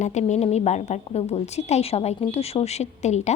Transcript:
Main আমি বারবার করে বলছি, তাই সবাই কিন্তু সর্ষের তেলটা।